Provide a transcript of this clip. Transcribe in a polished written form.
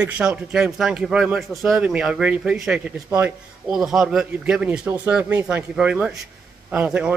Big shout to James. Thank you very much for serving me. I really appreciate it. Despite all the hard work you've given, you still serve me. Thank you very much. And I think I